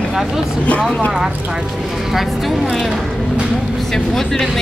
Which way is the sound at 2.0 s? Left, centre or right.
Centre.